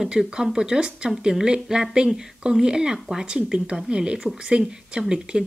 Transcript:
Từ computus trong tiếng Latin có nghĩa là quá trình tính toán ngày lễ phục sinh trong lịch Thiên.